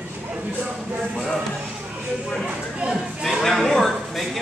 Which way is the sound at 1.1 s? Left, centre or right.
Centre.